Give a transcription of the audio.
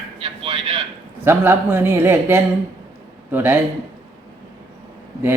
อย่าปล่อยเด้อ สำหรับมื้อนี้เลขเด่นตัวใดเด่น